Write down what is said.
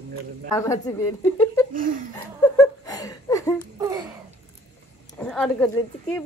आमा चाहिँ फेरि अर्कोले चाहिँ के।